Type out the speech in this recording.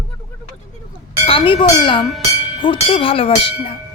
আমি বললাম ঘুরতে ভালোবাসি না।